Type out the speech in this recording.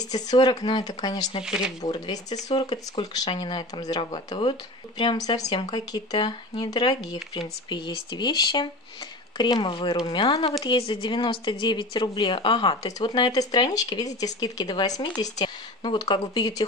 240, но это, конечно, перебор. 240, это сколько же они на этом зарабатывают? Прям совсем какие-то недорогие, в принципе, есть вещи. Кремовые румяна вот есть за 99 рублей. Ага, то есть вот на этой страничке, видите, скидки до 80. Ну вот как в Beauty.